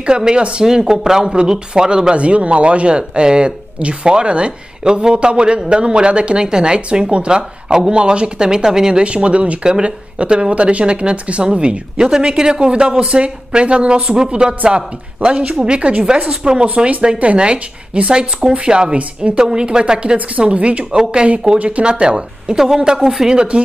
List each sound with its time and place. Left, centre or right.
0.0 s speech: right
0.7 s speech: centre
9.0 s speech: right
16.6 s speech: right
20.9 s speech: centre
21.5 s speech: right; by 23.4 s centre